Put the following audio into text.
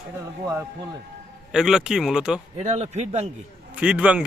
এটা হলো গোয়া ফুলের। এগুলো কি মূলত? এটা হলো ফিট বাঙ্গি। ফিট বাঙ্গি।